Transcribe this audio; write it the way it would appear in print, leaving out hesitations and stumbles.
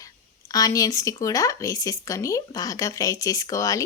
ఆనియన్స్ని కూడా వేసేసుకొని బాగా ఫ్రై చేసుకోవాలి.